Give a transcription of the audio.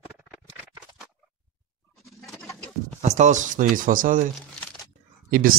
Осталось установить фасады и без.